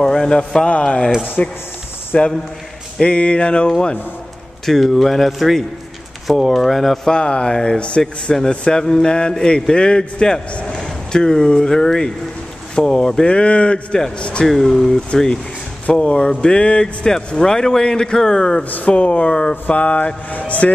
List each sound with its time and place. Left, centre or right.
0.0 s a sound: centre
0.7 s speech: left
4.6 s speech: centre
7.1 s speech: centre
13.9 s speech: centre
15.9 s speech: left
18.6 s speech: left